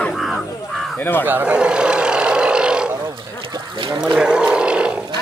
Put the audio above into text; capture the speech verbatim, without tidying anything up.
එනවා. අර.